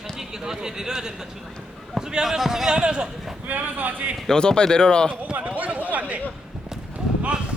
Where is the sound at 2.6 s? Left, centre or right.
Right.